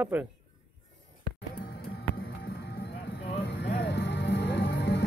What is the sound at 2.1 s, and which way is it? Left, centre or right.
Music, left.